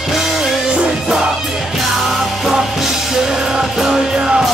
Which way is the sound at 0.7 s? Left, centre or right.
Centre.